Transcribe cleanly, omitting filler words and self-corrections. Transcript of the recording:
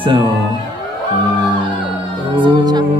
있어요.